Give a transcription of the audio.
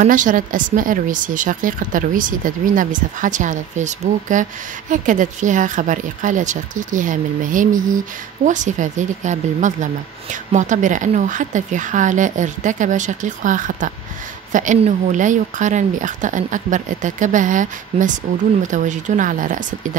ونشرت أسماء الرويسي شقيقة الرويسي تدوينة بصفحتها على الفيسبوك أكدت فيها خبر إقالة شقيقها من مهامه، وصف ذلك بالمظلمة، معتبرة أنه حتى في حال ارتكب شقيقها خطأ فإنه لا يقارن بأخطاء أكبر ارتكبها مسؤولون متواجدون على رأس الإدارة.